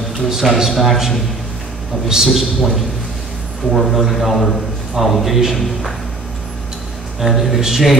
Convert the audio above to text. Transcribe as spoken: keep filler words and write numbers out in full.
Full satisfaction of a six point four million dollar obligation. And in exchange,